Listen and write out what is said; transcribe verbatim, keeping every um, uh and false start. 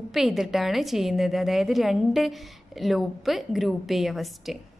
ചെയ്തിട്ടാണ് ചെയ്യുന്നത്. അതായത് രണ്ട് ലൂപ്പ് ഗ്രൂപ്പ് ചെയ്യുക ഫസ്റ്റ്.